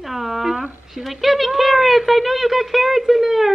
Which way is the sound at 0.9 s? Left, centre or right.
Centre.